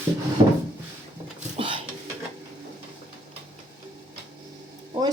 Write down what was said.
Ой. Ось.